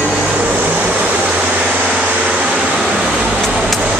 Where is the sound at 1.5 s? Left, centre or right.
Centre.